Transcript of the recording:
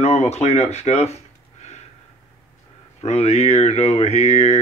Normal cleanup stuff. Front of the ears over here.